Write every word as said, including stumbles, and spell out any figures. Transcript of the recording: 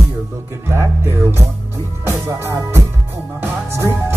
Here looking back there one week was a hot beat on the hot street.